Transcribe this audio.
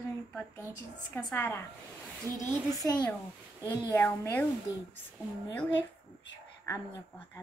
Onipotente descansará. Direi do Senhor, Ele é o meu Deus, o meu refúgio, a minha fortaleza.